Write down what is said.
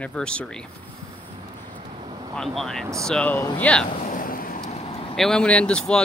Anniversary online. So yeah. Anyway, I'm going to end this vlog.